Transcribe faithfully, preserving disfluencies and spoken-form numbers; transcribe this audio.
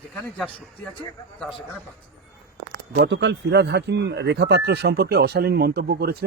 যেখানে যার শক্তি আছে তারা সেখানে প্রার্থী দেবে। গতকাল ফিরহাদ হাকিম রেখা পাত্র সম্পর্কে অশালীন মন্তব্য করেছিলেন।